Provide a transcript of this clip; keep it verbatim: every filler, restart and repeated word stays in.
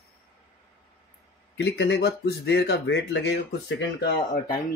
Click करने के बाद कुछ देर का वेट लगेगा, कुछ सेकंड का टाइम।